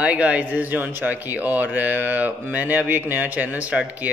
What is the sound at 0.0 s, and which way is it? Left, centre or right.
A man's voice, right.